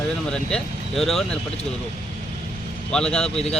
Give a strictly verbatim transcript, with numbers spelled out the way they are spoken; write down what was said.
Survey number అంటే ఎవరెవరు నేను పట్టించుకోరు. వాళ్ళు కాదు, ఇది కాదు.